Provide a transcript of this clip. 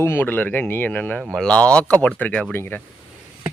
மூடில் இருக்க, நீ என்னென்ன மல்லாக்க படுத்திருக்க அப்படிங்கிற.